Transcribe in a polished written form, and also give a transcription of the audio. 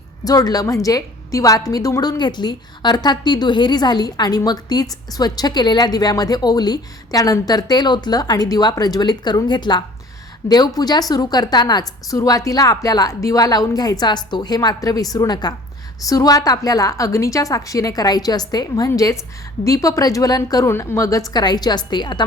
जोडलं, म्हणजे ती वात मी दुमडून घेतली, अर्थात ती दुहेरी झाली आणि मग तीच स्वच्छ केलेल्या दिव्यामध्ये ओवली. त्यानंतर तेल ओतलं आणि दिवा प्रज्वलित करून घेतला. देवपूजा सुरू करतानाच सुरुवातीला आपल्याला दिवा लावून घ्यायचा असतो, हे मात्र विसरू नका. सुरुवात आपल्याला अग्नीच्या साक्षीने करायची असते, म्हणजेच दीपप्रज्वलन करून मगच करायची असते. आता.